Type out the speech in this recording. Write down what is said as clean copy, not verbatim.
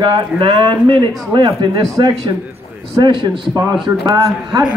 Got 9 minutes left in this section. Session sponsored by Hydro.